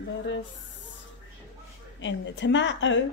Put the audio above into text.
Lettuce and the tomato.